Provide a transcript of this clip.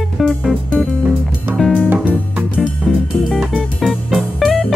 (no speech)